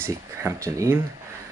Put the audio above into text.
Hampton Inn.